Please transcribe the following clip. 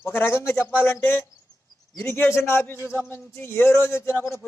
ఒక రకంగా చెప్పాలంటే ఇరిగేషన్ ఆఫీసుకు సంబంధించి ఏ రోజు వచ్చినా కూడా.